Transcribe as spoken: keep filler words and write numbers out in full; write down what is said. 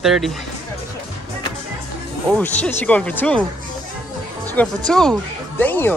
thirty. Oh shit, she going for two. She going for two. Damn.